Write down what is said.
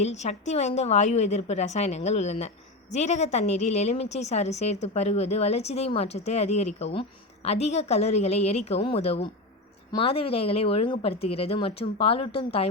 இதில் சக்தி வாய்ந்த வாயு எதிர்ப்பு ரசாயனங்கள் உள்ளன. ஜீரக தண்ணீரில் எலுமிச்சை சாறு சேர்த்து பருகுவது வளர்சிதை மாற்றத்தை அதிகரிக்கவும் அதிக கலோரிகளை எரிக்கவும் உதவும். மாதவிடாய்களை ஒழுங்குபடுத்துகிறது மற்றும் பாலூட்டும் தாய்.